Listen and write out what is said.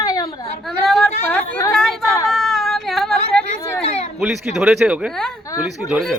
আমরা ওর ফাঁসি চাই বাবা, আমি আমার বেটি চাই। পুলিশ কি ধরেছে ওকে? পুলিশ কি ধরেছে?